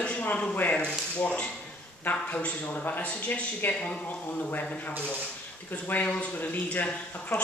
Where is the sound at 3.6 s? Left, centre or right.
Left.